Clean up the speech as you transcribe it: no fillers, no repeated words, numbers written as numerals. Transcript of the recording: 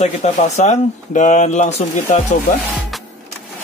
Kita pasang dan langsung kita coba.